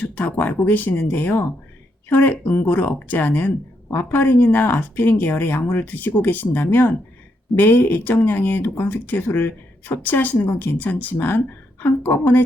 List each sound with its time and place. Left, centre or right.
0.0 s speech: left